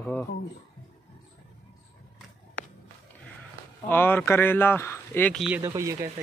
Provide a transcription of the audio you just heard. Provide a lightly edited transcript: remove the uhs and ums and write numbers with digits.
और करेला एक, ये देखो ये कैसा।